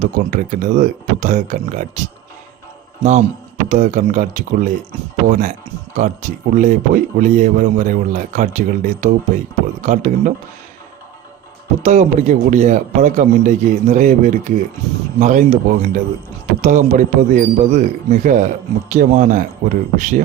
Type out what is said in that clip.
கொண்டிருக்கின்றது புத்தக கண்காட்சி. நாம் புத்தக கண்காட்சிக்குள்ளே போன காட்சி, உள்ளே போய் வெளியே வரும் வரை உள்ள காட்சிகளுடைய தொகுப்பை இப்பொழுது காட்டுகின்றோம். புத்தகம் படிக்கக்கூடிய பழக்கம் இன்றைக்கு நிறைய பேருக்கு மறைந்து போகின்றது. புத்தகம் படிப்பது என்பது மிக முக்கியமான ஒரு விஷயம்.